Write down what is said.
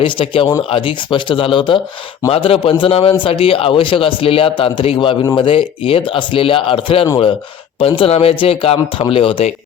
40%हून अधिक स्पष्ट झालं होतं. मात्र पंचनाम्यांसाठी आवश्यक असलेल्या तांत्रिक बाबींमध्ये येत असलेल्या अडथळ्यांमुळे पंचनाम्याचे काम थांबले होते.